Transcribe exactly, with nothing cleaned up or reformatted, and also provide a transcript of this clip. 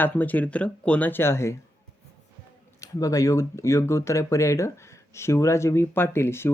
आत्मचरित्र कोणाचे आहे? बघा, योग योग्य उत्तर आहे पर्याय ड, शिवराज व्ही पाटील. शिव.